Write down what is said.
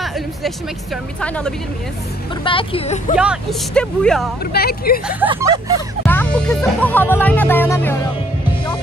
Ölümsüzleştirmek istiyorum. Bir tane alabilir miyiz? Barbecue. Ya işte bu ya. Barbecue. Ben bu kızın bu havalarına dayanamıyorum. Yok.